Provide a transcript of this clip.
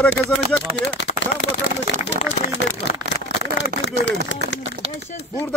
Kazanacak diye ben vatandaşımı burada zehirletmem. Bunu herkes böyle bilsin. Burada.